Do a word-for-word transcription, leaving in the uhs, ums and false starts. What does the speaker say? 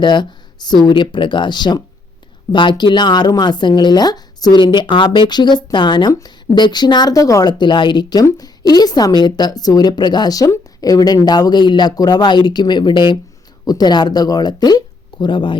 സൂര്യപ്രകാശം. ബാക്കിയുള്ള ആറു മാസങ്ങളിൽ സൂര്യന്റെ ആപേക്ഷിക സ്ഥാനം ദക്ഷിണാർദ്ധഗോളത്തിലായിരിക്കും. ഈ സമയത്ത് സൂര്യപ്രകാശം എവിടെ ഉണ്ടാവുകയില്ല? കുറവായിരിക്കും. എവിടെ? ഉത്തരാർദ്ധഗോളത്തിൽ കുറവായിരിക്കും.